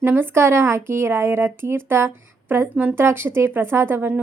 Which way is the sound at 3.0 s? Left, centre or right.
Right.